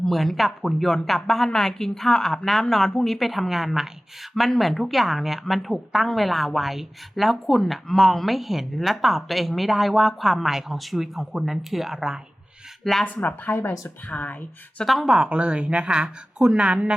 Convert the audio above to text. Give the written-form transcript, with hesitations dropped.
เหมือนกับหุ่นยนต์กลับบ้านมากินข้าวอาบน้ำนอนพรุ่งนี้ไปทำงานใหม่ มันเหมือนทุกอย่างเนี่ยมันถูกตั้งเวลาไว้ แล้วคุณมองไม่เห็นและตอบตัวเองไม่ได้ว่าความหมายของชีวิตของคุณนั้นคืออะไร และสำหรับไพ่ใบสุดท้าย จะต้องบอกเลยนะคะ คุณนั้นนะ